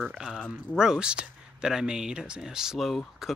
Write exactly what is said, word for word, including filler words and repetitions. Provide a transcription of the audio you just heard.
Um, roast that I made, a slow cook.